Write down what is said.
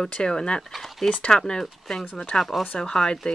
too, and that these Topnote things on the top also hide